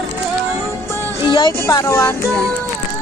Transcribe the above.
Iya, iki Pak Rowan. Iya.